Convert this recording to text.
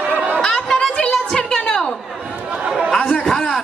আপনারা চিল্লাচ্ছেন কেন? আচ্ছা খারাপ।